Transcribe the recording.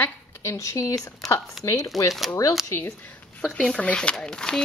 Mac and cheese puffs made with real cheese. Let's look at the information guide and see.